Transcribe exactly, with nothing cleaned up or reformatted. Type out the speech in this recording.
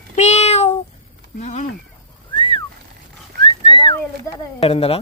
പേരെന്താടാ?